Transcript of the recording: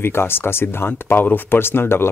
विकास का सिद्धांत, power of personal development.